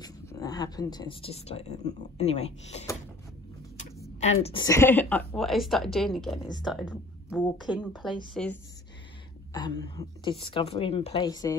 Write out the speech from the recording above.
That happened. It's just like, anyway. And so what I started doing again is started walking places, discovering places.